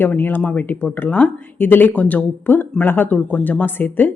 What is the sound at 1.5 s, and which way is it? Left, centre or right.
A woman's voice, left.